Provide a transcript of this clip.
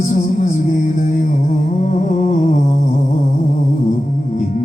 നൽകിയില്ലയോ.